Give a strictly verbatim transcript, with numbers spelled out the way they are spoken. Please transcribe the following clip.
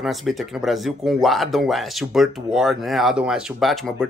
No S B T aqui no Brasil com o Adam West, o Burt Ward, né? Adam West, o Batman, Burt